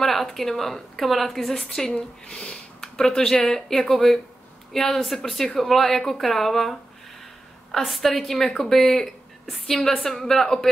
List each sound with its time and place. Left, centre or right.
0.0 s speech: centre
2.0 s a woman's voice: left